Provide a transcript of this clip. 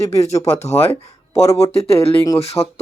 বীর্যপাত হয়, পরবর্তীতে লিঙ্গ শক্ত।